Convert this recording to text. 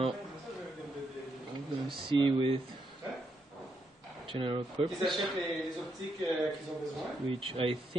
I'm going to see with general purpose, Ils achètent les optiques qu'ils ont besoin. Which I think.